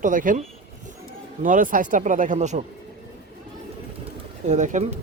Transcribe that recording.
দেখেন নরের সাইজটা আপনারা দেখেন দর্শক, এই দেখেন।